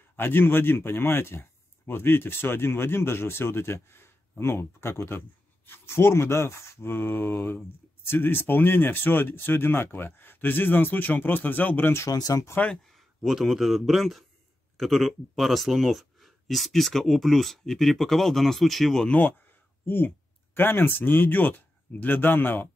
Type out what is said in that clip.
Один в один, понимаете? Вот видите, все один в один, даже все вот эти, ну, как вот это, формы, да, исполнение, все одинаковое. То есть здесь в данном случае он просто взял бренд Шуансянпхай, вот он, вот этот бренд, который пара слонов, из списка O+, и перепаковал в данном случае его. Но у Каменс не идет для данного.